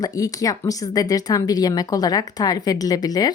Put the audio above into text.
İyi ki yapmışız dedirten bir yemek olarak tarif edilebilir.